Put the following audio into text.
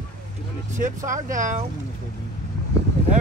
When the chips are down and